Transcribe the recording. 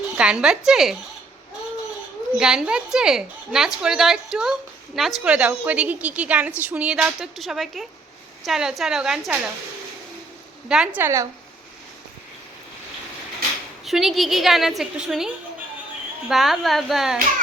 গান বাজছে, গান বাজছে। নাচ করে দাও একটু, নাচ করে দাও। কই দেখি কি কি গান আছে, শুনিয়ে দাও তো একটু সবাইকে। চালাও চালাও, গান চালাও, গান চালাও, শুনি কি কি গান আছে একটু শুনি। বা বাবা।